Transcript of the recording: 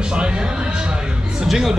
So Jingle.